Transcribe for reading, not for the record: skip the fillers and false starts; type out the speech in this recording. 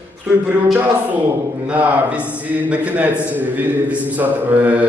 В той період часу на кінець 80.